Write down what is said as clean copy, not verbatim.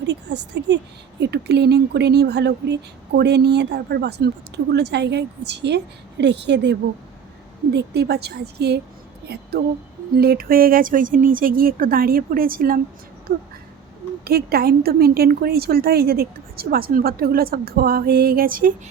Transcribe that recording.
কাজ থাকে, একটু ক্লিনিং করে নিই ভালো করে, করে নিয়ে তারপর বাসনপত্রগুলো জায়গায় গুছিয়ে রেখে দেবো। দেখতেই পাচ্ছ আজকে এত লেট হয়ে গেছে, ওই যে নিচে গিয়ে একটু দাঁড়িয়ে পড়েছিলাম, তো ঠিক টাইম তো মেনটেন করেই চলতে হয়। এই যে দেখতে পাচ্ছ বাসনপত্রগুলো সব ধোয়া হয়ে গেছে।